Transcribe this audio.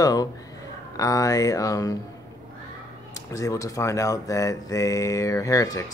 So I was able to find out that they're heretics.